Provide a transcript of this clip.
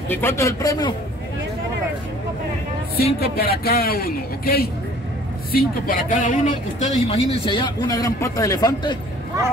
¿De cuánto es el premio? 5 para cada uno, ¿ok? 5 para cada uno. Ustedes imagínense allá una gran pata de elefante.